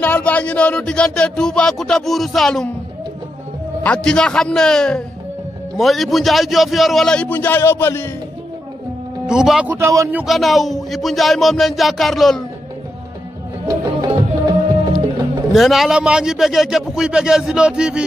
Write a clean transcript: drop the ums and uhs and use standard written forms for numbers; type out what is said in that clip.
Final baa ngi noonu diggante Toubacouta buuru Saloum ak ki nga xam ne mooy Ibou Ndiaye Diofior wala Ibou Ndiaye Obali. Toubacouta woon ñu gannaaw, Ibou Ndiaye moom leen jàkkaar lool. Nee naa la maa ngi bëggee képp kuy bëggee Zilo TV.